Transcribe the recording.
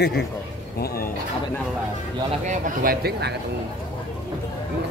Heeh, apik nek live. Ya live kayak padha wedding ra ketemu.